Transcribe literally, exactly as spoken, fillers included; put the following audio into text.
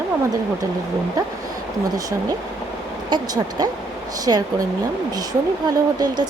আমাদের হোটেলের রুমটা তোমাদের সঙ্গে এক ঝটকায় শেয়ার করে নিলাম। ভীষণই ভালো হোটেলটা।